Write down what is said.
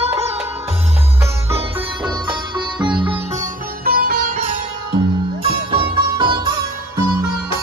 (no speech)